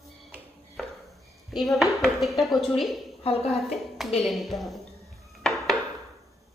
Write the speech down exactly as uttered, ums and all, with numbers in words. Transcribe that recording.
এইভাবে প্রত্যেকটা কচুরি হালকা হাতে বেলে নিতে হবে।